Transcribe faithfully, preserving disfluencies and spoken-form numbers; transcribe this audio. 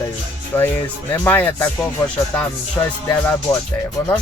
То есть немає такого, що там щось не працює. Воно.